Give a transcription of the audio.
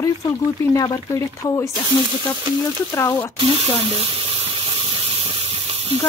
پھُل گوٗپی نٮ۪بر کٔڑِتھ تھاوو أسۍ اَتھ منٛز 2 کپ تیٖل تہٕ ترٛاوو اَتھ منٛز گَنٛڈٕ۔